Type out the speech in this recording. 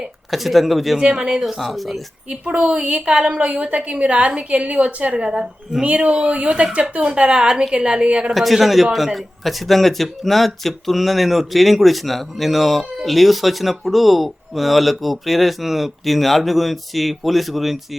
ఖచ్చితంగా విజయం విజయం అనేది వస్తుంది. సాధిస్తాం. ఇప్పుడు ఈ కాలంలో యువతకి, మీరు ఆర్మీకి వెళ్ళి వచ్చారు కదా, మీరు యువతకి చెప్తూ ఉంటారా ఆర్మీకి వెళ్ళాలి, అక్కడ భవిష్యత్తు ఖచ్చితంగా చెప్తాను. బాగుంటది? ఖచ్చితంగా చెప్తున్నా. నేను ట్రైనింగ్ కూడా ఇచ్చిన. నేను లీవ్స్ వచ్చినప్పుడు వాళ్ళకు ప్రిపరేషన్ దీని ఆర్మీ గురించి, పోలీస్ గురించి.